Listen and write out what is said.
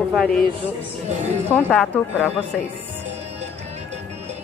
Varejo. Contato para vocês.